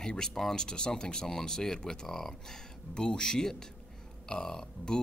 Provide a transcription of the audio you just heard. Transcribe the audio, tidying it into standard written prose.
He responds to something someone said with bullshit,